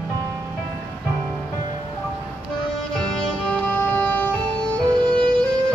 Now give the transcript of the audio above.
(no speech)